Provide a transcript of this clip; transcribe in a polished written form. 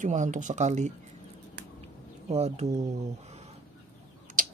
Cuma untuk sekali. Waduh.